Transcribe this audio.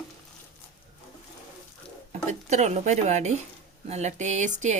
അപ്പോൾ ഇത്രയുള്ളൂ പരിപാടി. നല്ല ടേസ്റ്റി.